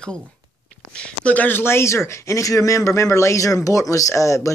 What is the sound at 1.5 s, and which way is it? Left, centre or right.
Speech, left.